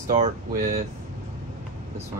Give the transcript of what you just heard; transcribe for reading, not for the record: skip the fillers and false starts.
Start with this one.